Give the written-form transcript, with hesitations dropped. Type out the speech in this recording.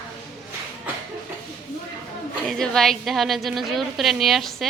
এই যে বাইক দেখানোর জন্য জোর করে নিয়ে আসছে।